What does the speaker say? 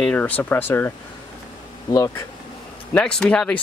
Suppressor look. Next, we have a